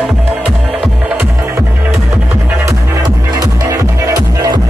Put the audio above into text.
(no speech)